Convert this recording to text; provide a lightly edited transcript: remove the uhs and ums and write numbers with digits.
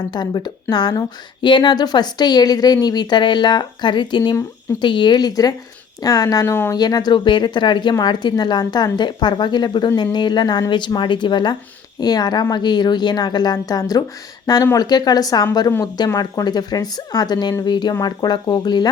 ಅಂತ ಅಂದ್ಬಿಟ್ಟು. ನಾನು ಏನಾದರೂ ಫಸ್ಟೇ ಹೇಳಿದರೆ, ನೀವು ಈ ಥರ ಎಲ್ಲ ಕರಿತೀನಿ ಅಂತ ಹೇಳಿದರೆ ನಾನು ಏನಾದರೂ ಬೇರೆ ಥರ ಅಡುಗೆ ಮಾಡ್ತಿದ್ನಲ್ಲ ಅಂತ ಅಂದೆ. ಪರವಾಗಿಲ್ಲ ಬಿಡು, ನಿನ್ನೆ ಎಲ್ಲ ನಾನ್ ವೆಜ್ ಮಾಡಿದ್ದೀವಲ್ಲ, ಆರಾಮಾಗಿ ಇರು, ಏನಾಗಲ್ಲ ಅಂತ ಅಂದರು. ನಾನು ಮೊಳಕೆ ಕಾಳು ಸಾಂಬಾರು ಮುದ್ದೆ ಮಾಡ್ಕೊಂಡಿದ್ದೆ ಫ್ರೆಂಡ್ಸ್, ಅದನ್ನೇನು ವೀಡಿಯೋ ಮಾಡ್ಕೊಳಕ್ಕೆ ಹೋಗಲಿಲ್ಲ.